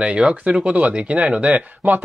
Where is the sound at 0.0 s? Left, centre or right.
Centre.